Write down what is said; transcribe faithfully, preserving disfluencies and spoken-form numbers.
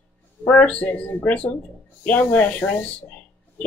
Versus the grizzled young veterans.